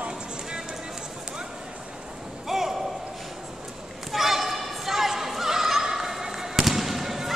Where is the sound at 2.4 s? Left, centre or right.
Centre.